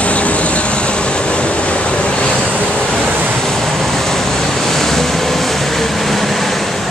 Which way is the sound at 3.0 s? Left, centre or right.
Right.